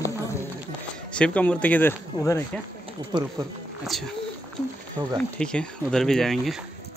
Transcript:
शिव का मूर्ति किधर? उधर है क्या? ऊपर ऊपर। अच्छा होगा, ठीक है, उधर भी जाएंगे।